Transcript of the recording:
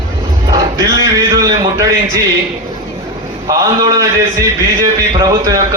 ఢిల్లీ వీధుల్ని ముట్టడించి ఆందోళన చేసి బీజేపీ ప్రభుత్వం యొక్క